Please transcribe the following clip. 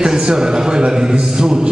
L'intenzione era quella di distruggere.